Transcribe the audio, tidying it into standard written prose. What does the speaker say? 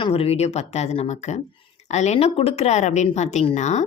ஒரு வீடியோ பத்தாது நமக்கு. அதில் என்ன கொடுக்குறாரு அப்படின்னு பார்த்தீங்கன்னா,